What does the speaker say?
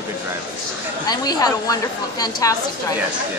Good drivers. And we had a wonderful, fantastic driver. Yes.